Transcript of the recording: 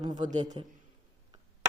Водити.